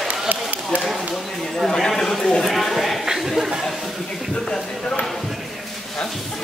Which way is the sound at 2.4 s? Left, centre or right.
Centre.